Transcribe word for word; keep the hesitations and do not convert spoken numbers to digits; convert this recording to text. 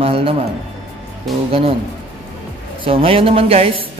Mahal naman. So, ganun. So, ngayon naman guys,